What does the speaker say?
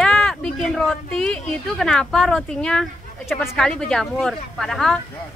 Bikin roti itu kenapa rotinya cepat sekali berjamur? Padahal